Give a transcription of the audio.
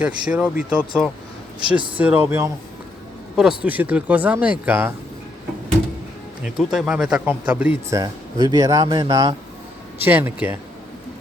Jak się robi to, co wszyscy robią, po prostu się tylko zamyka. I tutaj mamy taką tablicę. Wybieramy na cienkie.